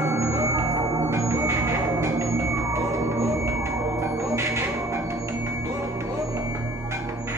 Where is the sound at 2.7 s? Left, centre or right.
Right.